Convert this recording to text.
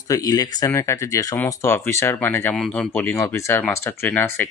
ইলেকশনের কাছে যে সমস্ত অফিসার, মানে যেমন ধরুন polling officer, master trainer,